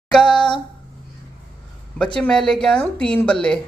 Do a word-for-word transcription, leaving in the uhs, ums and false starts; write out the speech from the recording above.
का बच्चे मैं लेके आया हूँ तीन बल्ले।